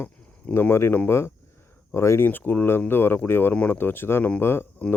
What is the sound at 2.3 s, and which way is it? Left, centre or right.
Speech, left.